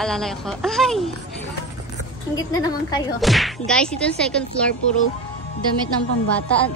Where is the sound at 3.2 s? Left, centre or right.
Centre.